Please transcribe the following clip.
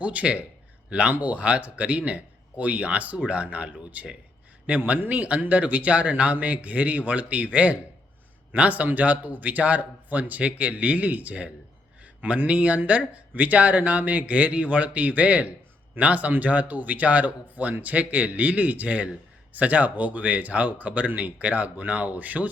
પૂછે, લાંબો હાથ કરીને કોઈ આંસુડા ના લૂછે. ને મનની અંદર વિચાર નામે ઘેરી વળતી વેલ, ના સમજાતું વિચાર ઉપવન છે કે લીલી જેલ. મનની અંદર વિચાર નામે ઘેરી વળતી વેલ, ના સમજાતું વિચાર ઉપવન છે કે લીલી જેલ. સજા ભોગવે જાવ ખબર નહીં કર્યા ગુનાઓ શું.